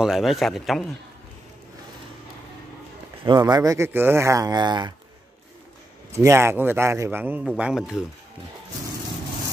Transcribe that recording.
Còn lại mấy xe thì trống. Nhưng mà mấy cái cửa hàng nhà của người ta thì vẫn buôn bán bình thường.